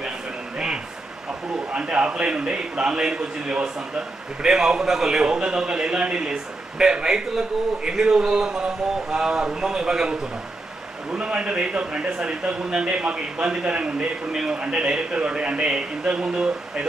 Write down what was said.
Bank అని ఉండే. అప్పుడు అంటే ఆఫ్లైన్ ఉండే, ఇప్పుడు ఆన్లైన్కి వచ్చింది వ్యవస్థ అంతా. ఇప్పుడేం అవకతవకలు లేవు. అవకతవకలు ఎలాంటివి లేదు సార్. అంటే రైతులకు ఎన్ని రోజుల్లో మనము రుణం ఇవ్వగలుగుతున్నాం? రుణం అంటే రైతు అంటే సార్ ఇంతకుముందు అంటే మాకు ఇబ్బందికరంగా ఉండే. ఇప్పుడు మేము అంటే డైరెక్టర్ అంటే ఇంతకుముందు